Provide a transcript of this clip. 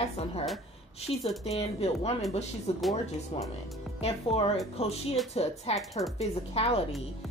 On her. She's a thin built woman, but she's a gorgeous woman. And for Kosheia to attack her physicality